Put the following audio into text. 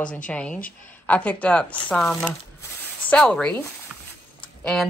and change. I picked up some celery, and